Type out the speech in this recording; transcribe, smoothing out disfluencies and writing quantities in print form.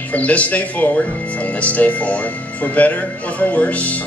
From this day forward. From this day forward. For better or for worse.